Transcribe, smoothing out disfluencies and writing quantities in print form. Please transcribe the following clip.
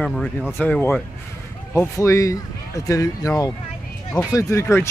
Memory. I'll tell you what. Hopefully it did, you know, hopefully it did a great